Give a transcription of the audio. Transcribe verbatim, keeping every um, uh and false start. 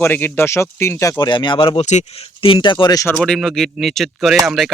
করে গিট দর্শক, তিনটা করে। আমি আবার বলছি, তিনটা করে সর্বনিম্ন গিট নিশ্চিত করে আমরা।